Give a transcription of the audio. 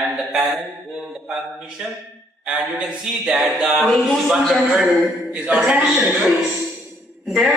And the panel in the final mission, and you can see that the Ladies and gentlemen, is already attention please. There